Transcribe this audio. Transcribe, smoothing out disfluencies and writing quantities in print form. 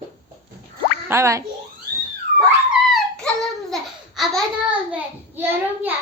Bay bay. Kanalımıza abone olmayı, yorum yapmayı.